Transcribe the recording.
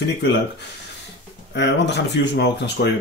Vind ik weer leuk. Want dan gaan de views omhoog, dan scoor je.